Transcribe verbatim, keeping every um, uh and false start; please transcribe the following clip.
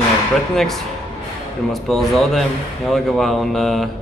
Pretinieks. Pirmo spēli zaudējām Jelgavā un uh,